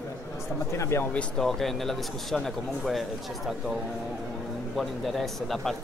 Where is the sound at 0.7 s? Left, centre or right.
Left.